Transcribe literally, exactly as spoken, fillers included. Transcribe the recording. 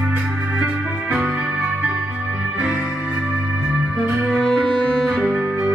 (no speech)